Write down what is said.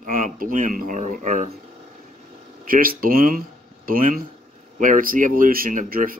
Blim or Drifblim, where it's the evolution of Drift.